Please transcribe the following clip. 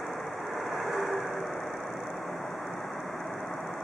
(no speech)